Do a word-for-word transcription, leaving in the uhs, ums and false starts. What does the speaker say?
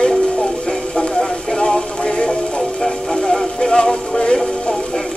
Old Dan Tucker, get out the way. Old Dan Tucker, get out the way. Old Dan.